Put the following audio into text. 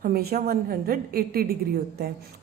हमेशा 180 डिग्री होता है।